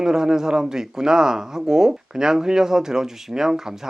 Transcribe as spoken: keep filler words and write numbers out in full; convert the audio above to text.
하는 사람도 있구나 하고 그냥 흘려서 들어주시면 감사합니다.